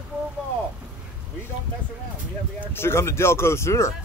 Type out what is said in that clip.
We don't mess around. We have the actual. Should come to Delco sooner.